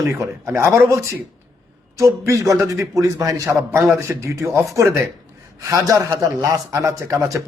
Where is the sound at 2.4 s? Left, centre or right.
Right.